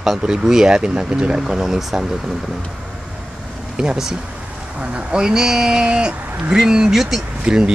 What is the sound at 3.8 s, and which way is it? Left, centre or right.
Speech, centre.